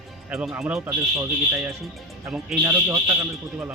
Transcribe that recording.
এবং আমরাও তাদের সহযোগিতায় আছি এবং এই নারকীয় হত্যাকাণ্ডের প্রতিবাদ।